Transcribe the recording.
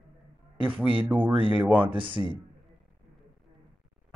If we do really want to see.